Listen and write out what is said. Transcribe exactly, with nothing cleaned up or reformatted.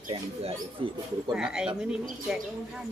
แต่งเพื่อ FC ทุกคนนะ ไอ้มื้อนี้มีแจกโรงทาน